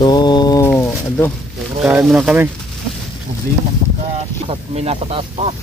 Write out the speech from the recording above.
So, ano, kain muna kami. Problema pagka may nasa taas pa.